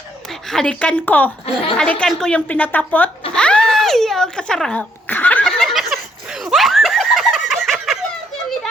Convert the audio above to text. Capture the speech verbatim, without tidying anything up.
Halikan ko. Halikan ko yung pinatapot. Ay, ang kasarap.